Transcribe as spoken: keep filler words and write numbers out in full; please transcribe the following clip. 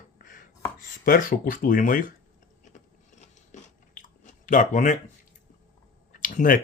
Спершу куштуємо їх. Так, вони не.